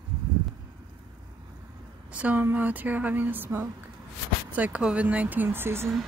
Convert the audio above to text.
So I'm out here having a smoke. It's like COVID-19 season.